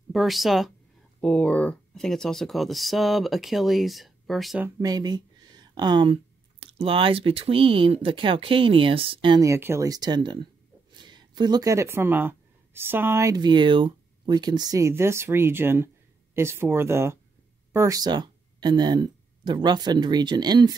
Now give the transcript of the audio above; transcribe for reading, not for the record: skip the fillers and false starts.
Bursa, or I think it's also called the subachilles bursa, maybe, lies between the calcaneus and the Achilles tendon. If we look at it from a side view, we can see this region is for the bursa, and then the roughened region.